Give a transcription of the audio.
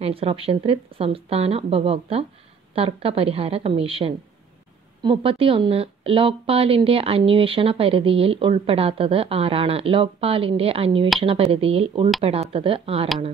Answer option 3, സംസ്ഥാന ഉപഭോക്തൃ തർക്ക പരിഹാര കമ്മീഷൻ. 31. ലോക്പാലിന്റെ അന്വേഷണ പരിധിയിൽ ഉൾപ്പെടാത്തത് ആരാണ്? ലോക്പാലിന്റെ അന്വേഷണ പരിധിയിൽ ഉൾപ്പെടാത്തത് ആരാണ്?